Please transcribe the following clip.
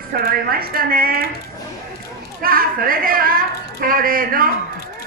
揃いましたね。さあ、それでは恒例の。